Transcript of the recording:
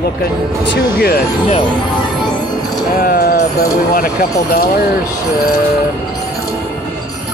Looking too good, no. But we want a couple dollars.